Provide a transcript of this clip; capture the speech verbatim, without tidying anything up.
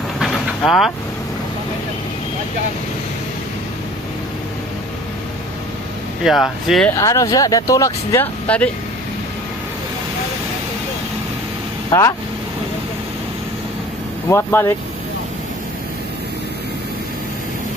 Hah? Ya, si anu siya, dia tulak siya tadi. Hah? Muat balik.